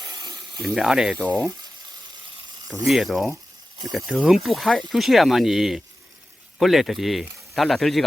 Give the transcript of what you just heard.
열매 아래에도 또 위에도 이렇게 듬뿍 주셔야만이 벌레들이 달라들지가.